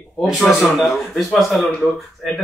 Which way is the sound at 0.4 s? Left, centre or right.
Centre.